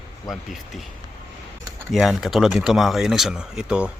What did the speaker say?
150. Yan, katulad nito mga kainags, ano. Ito,